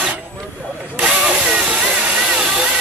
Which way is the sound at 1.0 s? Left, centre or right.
Centre.